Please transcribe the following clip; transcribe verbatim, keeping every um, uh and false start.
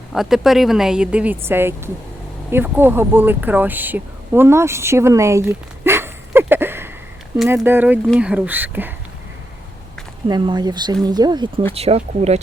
А тепер і в неї, дивіться, які. І в кого були кращі? У нас чи в неї? Недородні грушки. Немає вже ні ягід, нічого, кура.